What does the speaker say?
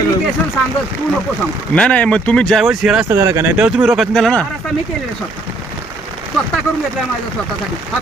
Irrigation सांगत, तू नको सांगू. नाही नाही, मग तुम्ही ज्यावेळेस हे रस्ता झाला का नाही, त्यावेळेस तुम्ही रोखातून दिला ना? हा रस्ता मी केलेला, स्वतः स्वतः करून घेतलाय माझ्या स्वतःसाठी हा.